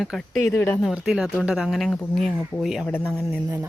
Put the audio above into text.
Cut ചെയ്ത് വിടാൻ നിവൃത്തിയില്ലാത്തതുകൊണ്ട് അത് അങ്ങനെ അങ്ങ് പൊങ്ങി അങ്ങ് പോയി അവിടെ നിന്ന് അങ്ങനെ നിന്ന്.